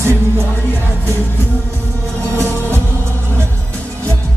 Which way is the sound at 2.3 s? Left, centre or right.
Right.